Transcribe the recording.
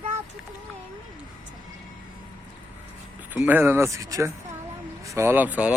Daha tutunma yerine gideceğim. Tutunma yerine nasıl gideceksin? Sağlam mı? Sağlam sağlam.